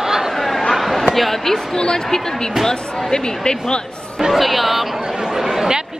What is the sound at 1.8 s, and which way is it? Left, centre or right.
Speech, left.